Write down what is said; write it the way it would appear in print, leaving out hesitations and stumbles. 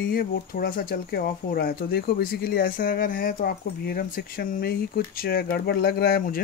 नहीं है, बोर्ड थोड़ा सा चल के ऑफ हो रहा है। तो देखो बेसिकली ऐसा अगर है तो आपको VRM section में ही कुछ गड़बड़ लग रहा है मुझे।